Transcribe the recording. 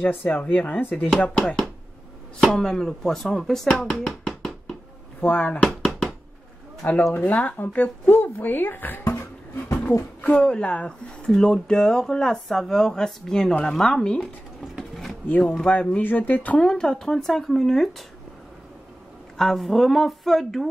Déjà servir, hein, c'est déjà prêt. Sans même le poisson, on peut servir. Voilà. Alors là, on peut couvrir pour que l'odeur, la saveur reste bien dans la marmite. Et on va mijoter 30 à 35 minutes à vraiment feu doux.